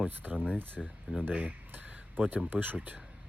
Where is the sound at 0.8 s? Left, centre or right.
Centre.